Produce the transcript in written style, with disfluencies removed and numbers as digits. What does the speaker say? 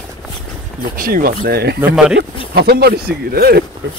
욕심이 많네. 몇 마리? 5마리씩이래.